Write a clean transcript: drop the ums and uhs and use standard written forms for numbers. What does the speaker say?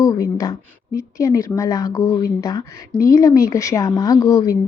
Govinda, Nithya Nirmala Govinda, Neelamegha Shyama Govinda.